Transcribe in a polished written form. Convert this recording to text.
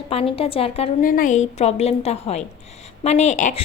পানিটা, যার কারণে না এই প্রবলেমটা হয়। মানে এক।